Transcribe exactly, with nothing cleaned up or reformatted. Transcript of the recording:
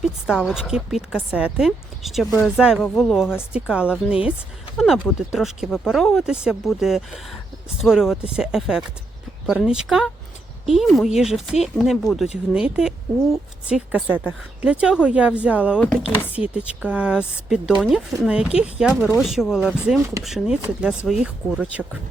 Підставочки під касети, щоб зайва волога стікала вниз. Вона буде трошки випаровуватися, буде створюватися ефект парничка, і мої живці не будуть гнити у цих касетах. Для цього я взяла отакі сіточка з піддонів, на яких я вирощувала взимку пшеницю для своїх курочок.